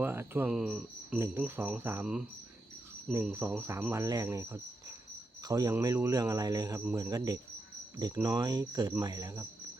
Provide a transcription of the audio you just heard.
ว่าช่วง1 ถึง 2 3 1 2 3 วันแรกเนี่ยเขายังไม่รู้เรื่องอะไรเลยครับ เหมือนกับเด็กเด็กน้อยเกิดใหม่แล้วครับ